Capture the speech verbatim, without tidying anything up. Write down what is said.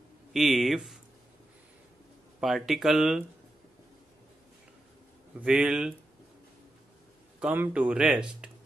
If particle will come to rest.